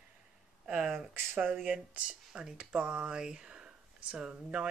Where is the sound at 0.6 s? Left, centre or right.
Centre.